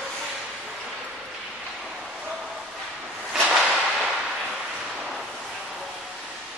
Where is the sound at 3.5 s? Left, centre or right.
Centre.